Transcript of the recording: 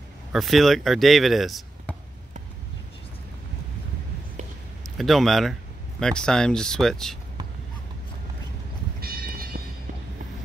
Or Felix or David is. It don't matter. Next time, just switch.